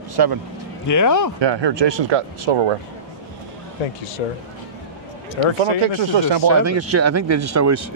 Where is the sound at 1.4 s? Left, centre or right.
Right.